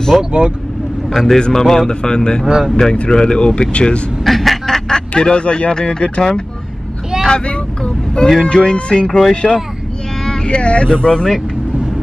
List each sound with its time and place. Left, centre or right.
0.2 s speech: right
1.1 s speech: centre
2.4 s speech: centre
2.7 s speech: centre; by 4.0 s left
4.2 s a sound: centre
5.1 s speech: left